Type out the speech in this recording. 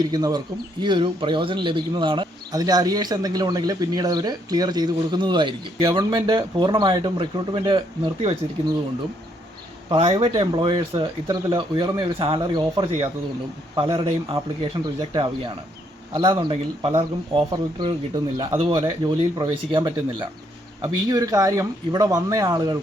ഇരിക്കുന്നവർക്കും ഈ ഒരു പ്രയോജനം ലഭിക്കുന്നതാണ്. അതിന്റെ അരിയേഴ്സ് എന്തെങ്കിലും ഉണ്ടെങ്കിൽ പിന്നീട് അവർ ക്ലിയർ ചെയ്ത് കൊടുക്കുന്നതുമായിരിക്കും. ഗവൺമെൻറ് പൂർണ്ണമായിട്ടും റിക്രൂട്ട്മെൻറ്റ് നിർത്തിവച്ചിരിക്കുന്നത് കൊണ്ടും പ്രൈവറ്റ് എംപ്ലോയേഴ്സ് ഇത്തരത്തിൽ ഉയർന്ന ഒരു സാലറി ഓഫർ ചെയ്യാത്തതുകൊണ്ടും പലരുടെയും ആപ്ലിക്കേഷൻ റിജക്റ്റ് ആവുകയാണ്. അല്ലാന്നുണ്ടെങ്കിൽ പലർക്കും ഓഫർ ലെറ്റർ കിട്ടുന്നില്ല, അതുപോലെ ജോലിയിൽ പ്രവേശിക്കാൻ പറ്റുന്നില്ല. അപ്പോൾ ഈ ഒരു കാര്യം ഇവിടെ വന്ന ആളുകൾ.